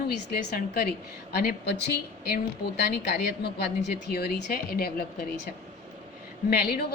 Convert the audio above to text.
વિશ્લેષણ કરી અને પછી એનું પોતાની કાર્યાત્મકવાદની જે થિયરી છે એ ડેવલપ કરી છે. મેલિનો.